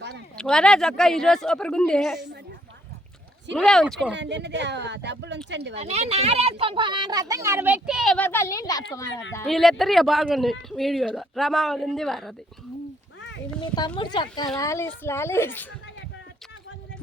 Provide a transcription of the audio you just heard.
వరా చక్క ఈరోజు సూపర్గా ఉంది, నువ్వే ఉంచుకో. డబ్బులు ఉంచండి. వీళ్ళిద్దరు బాగుంది వీడియోలో. రమావతి ఉంది, వరది. ఇది మీ తమ్ముడు చక్క లాలీస్ లాలీస్.